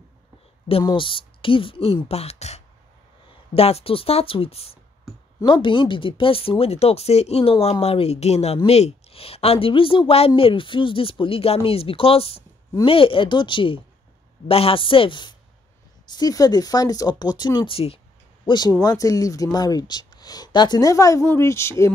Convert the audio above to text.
They must give him back. That to start with, not be him be the person wey dey talk say he no wan marry again, na May. And the reason why May refused this polygamy is because May Edochie by herself still fit dey find this opportunity wey she wan take leave the marriage. That e never even reach a.